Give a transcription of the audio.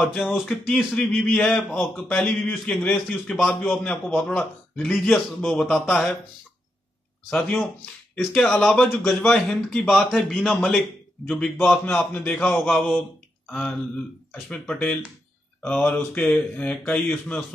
और उसकी तीसरी बीवी है और पहली बीवी उसकी अंग्रेज थी, उसके बाद भी वो अपने आप को बहुत बड़ा रिलीजियस वो बताता है। साथियों, इसके अलावा जो गजवा हिंद की बात है, बीना मलिक जो बिग बॉस में आपने देखा होगा, वो अश्मित पटेल और उसके कई उसमें।